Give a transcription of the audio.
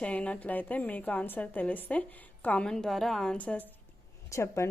చేయనట్లయితే మీకు ఆన్సర్ తెలిస్తే కామెంట్ ద్వారా ఆన్సర్ చెప్పండి.